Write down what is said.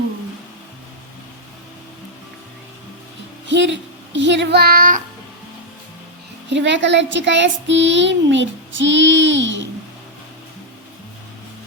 हिरव्या कलरची काय असती? मिरची.